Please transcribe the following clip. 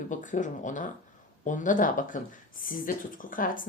Bakıyorum ona. Onda da bakın sizde tutku kartını.